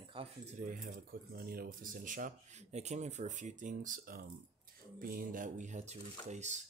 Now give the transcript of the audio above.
Coffee today. I have a quick Monita with us in the shop. I came in for a few things, being that we had to replace